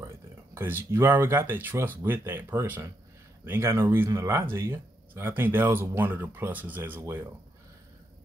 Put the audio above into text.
Right there. Because you already got that trust with that person. They ain't got no reason to lie to you. So I think that was one of the pluses as well.